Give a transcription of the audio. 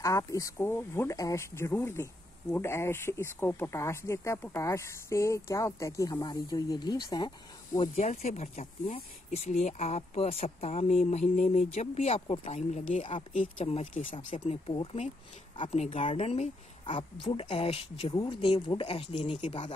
आप इसको वुड ऐश जरूर दें। वुड ऐश इसको पोटाश देता है। पोटाश से क्या होता है कि हमारी जो ये लीव्स हैं वो जल से भर जाती हैं। इसलिए आप सप्ताह में, महीने में, जब भी आपको टाइम लगे, आप एक चम्मच के हिसाब से अपने पोट में, अपने गार्डन में आप वुड ऐश जरूर दें। वुड ऐश देने के बाद।